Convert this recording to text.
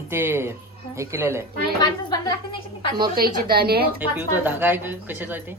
ते हे केलेलं आहे. मकईचे दाणे आहेत. हे पिवतो धागा आहे का कशाचा आहे ते?